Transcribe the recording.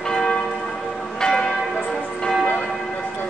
(no speech)